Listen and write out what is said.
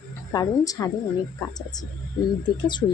কারণ ছাদে অনেক কাজ আছে। এই দেখেছো?